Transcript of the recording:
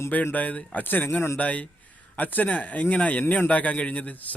മുമ്പേ ഉണ്ടായത്? അച്ഛൻ എങ്ങനെ ഉണ്ടായി? അച്ഛന് എങ്ങനെ എന്നെ ഉണ്ടാക്കാൻ കഴിഞ്ഞത്?